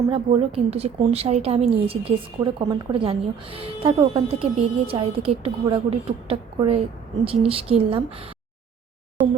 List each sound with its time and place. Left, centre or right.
0.1 s a woman's voice: right